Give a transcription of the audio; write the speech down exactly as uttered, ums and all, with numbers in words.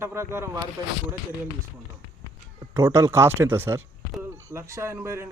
చట్ట ప్రకారం వారిపైన కూడా చర్యలు తీసుకుంటాం. టోటల్ కాస్ట్ ఎంత సార్? లక్ష ఎనభై రెండు.